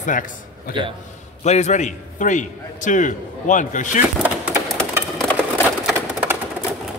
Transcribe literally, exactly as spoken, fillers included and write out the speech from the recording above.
Snacks. Okay. Yeah. Blade is ready. Three, two, one, go shoot.